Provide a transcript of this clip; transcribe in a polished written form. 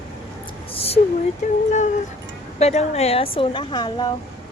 สวยจังเลย ไปทางไหนอะศูนย์อาหารเรา